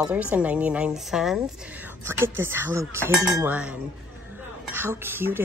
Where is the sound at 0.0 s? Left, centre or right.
Centre.